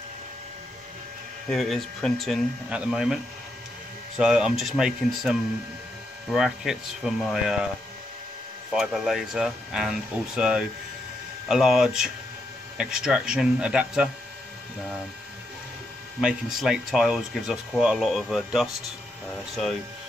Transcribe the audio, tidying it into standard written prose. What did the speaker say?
Here it is printing at the moment. So I'm just making some brackets for my fibre laser and also a large extraction adapter. Making slate tiles gives us quite a lot of dust, so